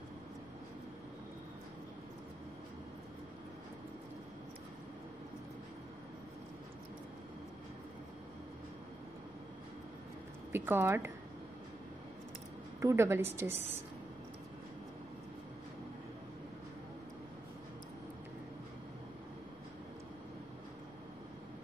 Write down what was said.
Picot, 2 double stitches.